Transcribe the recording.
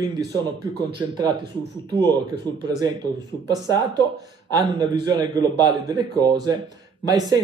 Quindi sono più concentrati sul futuro che sul presente o sul passato, hanno una visione globale delle cose, ma i segni